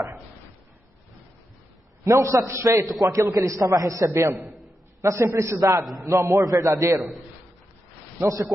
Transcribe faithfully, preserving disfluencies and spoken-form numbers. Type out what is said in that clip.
Não satisfeito com aquilo que ele estava recebendo, na simplicidade, no amor verdadeiro, não se